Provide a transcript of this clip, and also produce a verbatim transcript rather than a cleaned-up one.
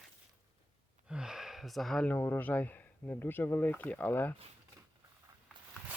Загальний урожай не дуже великий, але.